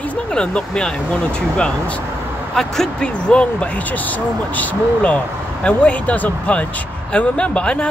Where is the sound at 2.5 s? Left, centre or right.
Centre.